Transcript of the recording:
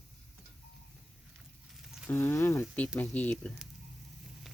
มันติดมาหีบเลย